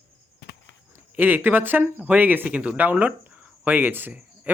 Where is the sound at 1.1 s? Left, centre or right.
Right.